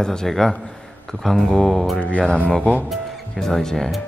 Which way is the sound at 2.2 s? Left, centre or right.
Left.